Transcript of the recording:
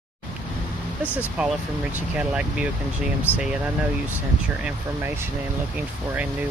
This is Paula from Ritchey Cadillac Buick and GMC, and I know you sent your information in looking for a new